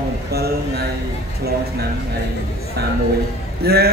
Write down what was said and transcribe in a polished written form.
7 ថ្ងៃឆ្លងឆ្នាំថ្ងៃ31 Yeah.